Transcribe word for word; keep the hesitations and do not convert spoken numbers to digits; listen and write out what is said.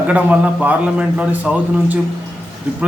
తగ్గడం వలన పార్లమెంట్లోని సౌత్ నుంచి.